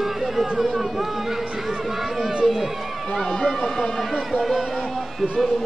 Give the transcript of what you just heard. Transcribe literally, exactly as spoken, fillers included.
Riccardo Girelli per Team X Costantino insieme a Jonathan Maddalena, che sono.